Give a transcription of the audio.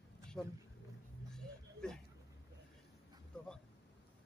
5, 6, 7.